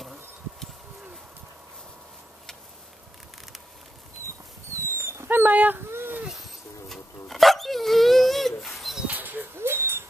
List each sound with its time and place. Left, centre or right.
0.0 s a sound: centre
4.7 s dog: right
5.4 s dog: right
5.9 s dog: right
6.9 s dog: centre
9.0 s a sound: right